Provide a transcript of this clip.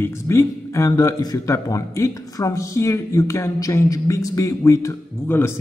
Bixby, and if you tap on it, from here you can change Bixby with Google Assistant.